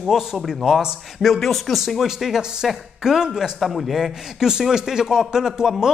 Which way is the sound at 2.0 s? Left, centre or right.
Centre.